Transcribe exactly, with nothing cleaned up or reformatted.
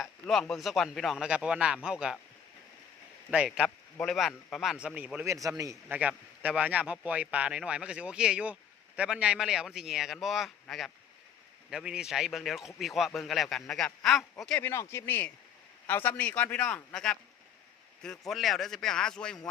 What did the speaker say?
ล่องเบิ่งซะก่อนพี่น้องนะครับเพราะว่าน้ำเฮาก็ได้กับบริวารประมาณส่ำนี้บริเวณส่ำนี้นะครับแต่ว่ายามเฮาปล่อยปลาน้อยๆมันก็สิโอเคอยู่แต่มันใหญ่มาแล้วมันสิแหย่กันบ่นะครับ เดี๋ยววินิจฉัยเบิ่งเดี๋ยววิเคราะห์เบิ่งกันแล้วกันนะครับเอาโอเคพี่น้องคลิปนี้เอาซ้ำนี้ก่อนพี่น้องนะครับ ถือฝนแล้วเดี๋ยวสิไปหาซวยหัว